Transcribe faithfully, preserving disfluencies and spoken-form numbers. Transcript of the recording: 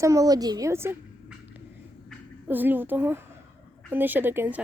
Це молоді вівці з лютого. Вони ще до кінця.